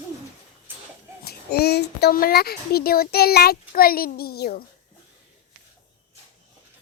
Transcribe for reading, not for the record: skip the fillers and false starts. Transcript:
তোমরা ভিডিওতে লাইক করে দিও।